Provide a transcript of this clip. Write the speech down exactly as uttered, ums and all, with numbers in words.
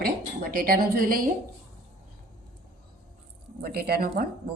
આપણે બટેટાનું જોઈ લઈએ. બટેટાનું પણ બહુ.